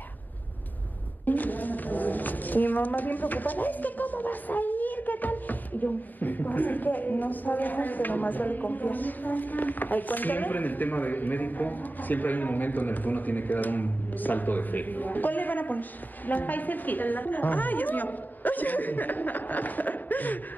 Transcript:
Y mi mamá bien preocupada, es que cómo vas a ir, ¿qué tal? Y yo, pues es que no sabemos, pero más vale confiar. Ahí, cuéntame. Siempre en el tema de médico, siempre hay un momento en el que uno tiene que dar un salto de fe. ¿Cuál le van a poner? La Pfizer Kit. Ay, Dios mío.